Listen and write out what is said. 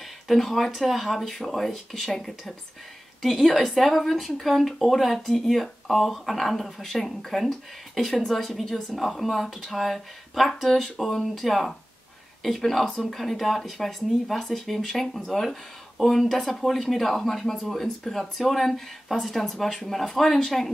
Denn heute habe ich für euch Geschenketipps, die ihr euch selber wünschen könnt oder die ihr auch an andere verschenken könnt. Ich finde, solche Videos sind auch immer total praktisch und ja, ich bin auch so ein Kandidat, ich weiß nie, was ich wem schenken soll. Und deshalb hole ich mir da auch manchmal so Inspirationen, was ich dann zum Beispiel meiner Freundin schenken